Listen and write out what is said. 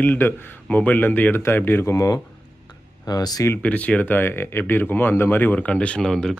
Sealed மொபைல்லேருந்து எடுத்தால் எப்படி இருக்குமோ, சீல் பிரித்து எடுத்தால் எப்படி இருக்குமோ அந்த மாதிரி ஒரு கண்டிஷனில் வந்திருக்கு.